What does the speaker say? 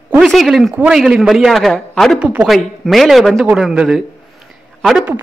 குடிசைகளின் கூரைகளின் வழியாக அடுப்பு புகை மேலே வந்து கொண்டிருந்தது. அடுப்பு.